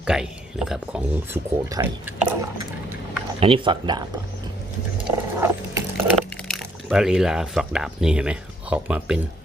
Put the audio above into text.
ไก่นะครับของสุโขทัย อันนี้ฝักดาบ ปลาลีลาฝักดาบนี่เห็นไหมออกมาเป็น